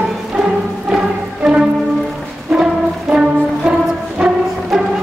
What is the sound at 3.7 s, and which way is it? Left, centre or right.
Music, centre.